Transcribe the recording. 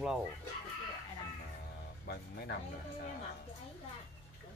Lâu. Bao mấy năm rồi.